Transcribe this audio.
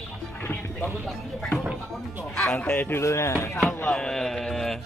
Santai dulu nah.